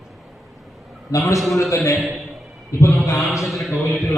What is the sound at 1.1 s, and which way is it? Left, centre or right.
Speech, left.